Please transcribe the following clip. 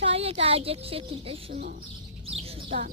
Aşağıya gelecek şekilde şunu şuradan.